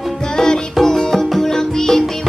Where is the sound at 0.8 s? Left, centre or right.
Centre.